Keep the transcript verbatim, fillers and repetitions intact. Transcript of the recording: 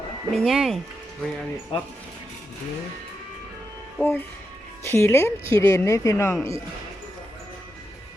ไม่ง่าย Oui, allez, hop. Deux. โอ้ย ขี่เล่นขี่เล่นเลยพี่น้อง.